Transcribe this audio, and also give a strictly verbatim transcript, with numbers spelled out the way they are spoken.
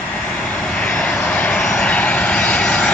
(no speech)